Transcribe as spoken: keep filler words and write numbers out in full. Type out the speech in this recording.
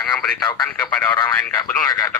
Jangan beritahukan kepada orang lain, Kak. Betul nggak, Kak?